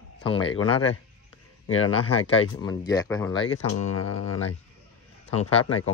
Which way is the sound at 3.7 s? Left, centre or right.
Left.